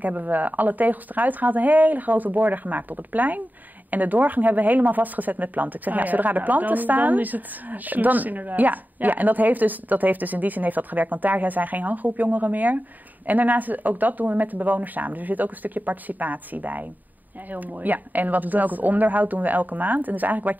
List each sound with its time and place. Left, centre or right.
0.0 s speech: right